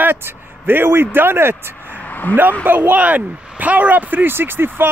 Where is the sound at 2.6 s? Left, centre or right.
Right.